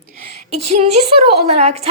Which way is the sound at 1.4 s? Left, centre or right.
Right.